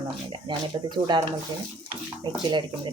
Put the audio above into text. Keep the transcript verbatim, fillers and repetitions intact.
ഞാനിപ്പോൾ ഇത് ചൂടാറുമ്പോഴത്തേന് മിക്സിയിലടിക്കുമ്പോൾ.